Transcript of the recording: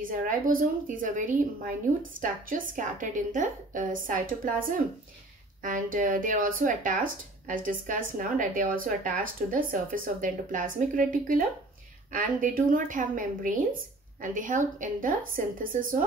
These are ribosomes. These are very minute structures scattered in the cytoplasm, and they are also attached, as discussed now, that they are also attached to the surface of the endoplasmic reticulum, and they do not have membranes, and they help in the synthesis